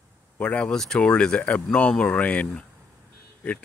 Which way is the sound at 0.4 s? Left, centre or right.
Centre.